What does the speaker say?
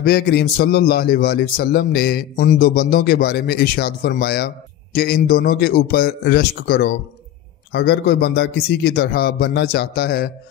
नबी करीम सल्लल्लाहु अलैहि वसल्लम ने उन दो बंदों के बारे में इरशाद फरमाया कि इन दोनों के ऊपर रश्क करो। अगर कोई बंदा किसी की तरह बनना चाहता है।